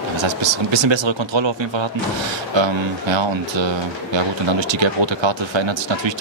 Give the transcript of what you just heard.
Das heißt, ein bisschen bessere Kontrolle auf jeden Fall hatten. Ja, und dann durch die gelb-rote Karte verändert sich natürlich